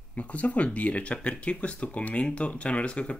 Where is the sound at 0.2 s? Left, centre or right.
Left.